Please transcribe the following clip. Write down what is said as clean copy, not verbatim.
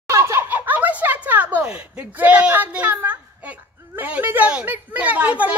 I wish I talk about the greatness. Camera. Me not even.